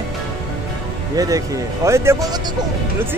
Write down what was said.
ये देखिए, और देखो देखो।